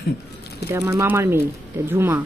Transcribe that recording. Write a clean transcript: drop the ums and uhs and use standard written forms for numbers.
এটা আমার মামার মেয়ে, এটা ঝুমা।